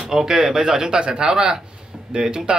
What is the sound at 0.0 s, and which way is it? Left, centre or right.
A man's voice, centre.